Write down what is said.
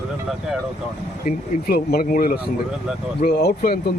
3,000 దాకా యాడ్ అవుతా ఉంది. ఇన్ఫ్లో మనకు 3,000 వస్తుంది. 3,000 దాకా. ఇప్పుడు అవుట్ఫ్లో ఎంత ఉంది?